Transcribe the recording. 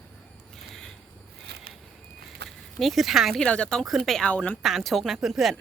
นี่คือทางที่เราจะต้องขึ้นไปเอาน้ำตาลชกนะเพื่อนๆ